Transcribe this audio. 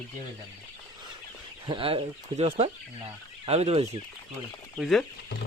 খুঁজে পেলাম না। খুঁজে পাস না? না। আমি তো পাইছি। কই? ওই যে।